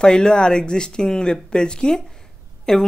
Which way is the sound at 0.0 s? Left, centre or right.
Centre.